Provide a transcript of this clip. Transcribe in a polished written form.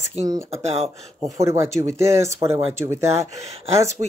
Asking about, well, what do I do with this? What do I do with that? As we